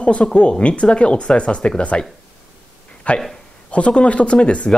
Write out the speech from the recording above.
補足を3つだけお伝えさせてください。はい。補足の1つ目ですが、